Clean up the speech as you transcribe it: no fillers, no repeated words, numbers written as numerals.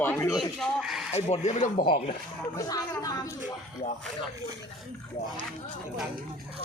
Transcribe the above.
บอกเลยไอ้บทนี้ไม่ต้องบอกนะ